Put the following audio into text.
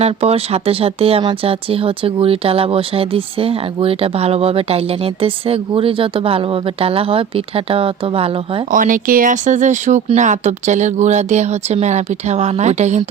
তারপর সাথে সাথে আমার চাচি হচ্ছে গুড়ি টালা বসায় দিছে, আর গুড়িটা ভালোভাবে টাইলা নিতেছে। গুড়ি যত ভালোভাবে টালা হয় পিঠাটা অত ভালো হয়। অনেকেই আছে যে শুকনা আতপ চালের গুঁড়া দিয়ে হচ্ছে মেনা পিঠা বানায়, ওইটা কিন্তু